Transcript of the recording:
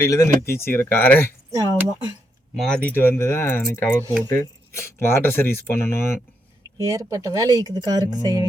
தான் நிறுத்தி வச்சுக்கிற காரை. ஆமா. மாத்திட்டு வந்து தான் கவர் போட்டு வாட்டர் சர்வீஸ் பண்ணணும். ஏற்பட்ட வேலை இருக்குது காருக்கு செய்ய.